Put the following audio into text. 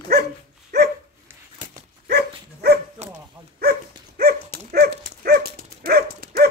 بسرعة.